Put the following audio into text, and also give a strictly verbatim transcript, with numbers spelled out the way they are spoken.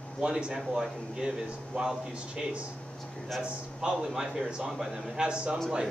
One example I can give is Wild Goose Chase. That's probably my favorite song by them. It has some like.